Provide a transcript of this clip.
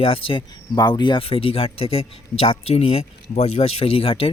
আসছে বাউরিয়া ফেরিঘাট থেকে যাত্রী নিয়ে বজবজ ফেরিঘাটের।